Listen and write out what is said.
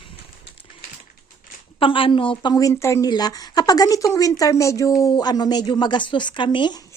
Pang ano, pang winter nila. Kapag ganitong winter, medyo magastos kami.